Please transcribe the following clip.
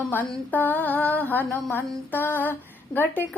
Hanumantha Hanumantha. Ghatika.